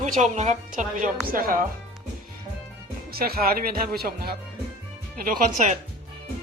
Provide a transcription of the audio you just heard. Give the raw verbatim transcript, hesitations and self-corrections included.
ผู้ชมนะครับท่านผู้ชมเสื้อขาว เสื้อขาวนี่เป็นท่านผู้ชมนะครับ เดี๋ยวดูคอนเสิร์ต